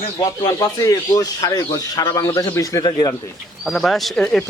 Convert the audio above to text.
আমি বর্তমান পাচ্ছি 21, 21.5, সারা বাংলাদেশে 20 লিটার গ্যারান্টি। আপনার বয়স।